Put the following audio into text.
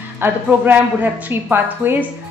The program would have three pathways.